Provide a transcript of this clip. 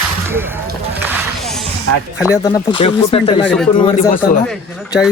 खाली येताना फक्त 20 मिनिटं लागले, वर जाताना 40.